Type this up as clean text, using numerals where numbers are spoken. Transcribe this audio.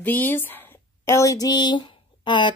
These LED